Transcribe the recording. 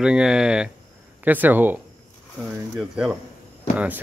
कैसे हो? இங்கே சேலம்.